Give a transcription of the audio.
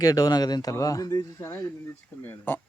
Down ಆಗಿದೆ ಅಂತಲ್ವಾ? ಇಲ್ಲಿಂದ ಈಚೆ ಚೆನ್ನಾಗಿ, ಇಲ್ಲಿಂದ ಈಚೆ ಕಮ್ಮಿ ಆಗಿದೆ.